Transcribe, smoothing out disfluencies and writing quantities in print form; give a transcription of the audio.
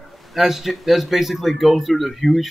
That's basically go through the huge